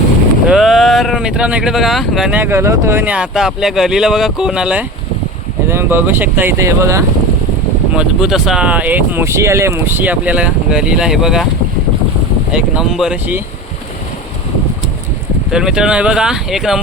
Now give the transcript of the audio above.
तर मित्रांनो, इकडे बघा, गण्या गलवतोय आणि आता आपल्या गलीला बघा कोण आलाय. हे तुम्ही बघू शकता इथे. हे बघा, मजबूत असा एक मुशी आले, मुशी आपल्याला गलीला. हे बघा, एक नंबर अशी. तर मित्रांनो, हे बघा, एक नंबर.